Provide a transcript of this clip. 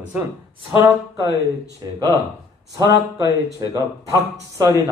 것은 선악과의 죄가 박살이.